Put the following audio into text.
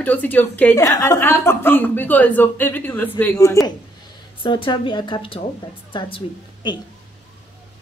Capital city of Kenya. I have to think because of everything that's going on. Okay. So tell me a capital that starts with A.